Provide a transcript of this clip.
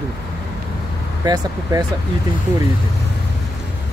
Peça por peça, item por item.